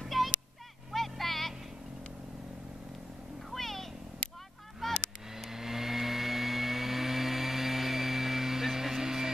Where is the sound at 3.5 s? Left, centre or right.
Centre.